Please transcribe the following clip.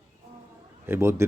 এই মন্দির।